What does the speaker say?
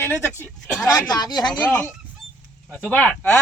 એને જક્ષી. અરે ચાવી હંગી ની. અશુભા.